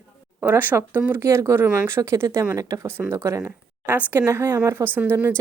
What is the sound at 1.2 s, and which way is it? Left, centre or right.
Speech, right.